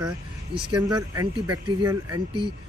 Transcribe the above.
है। इसके अंदर anti bacterial, anti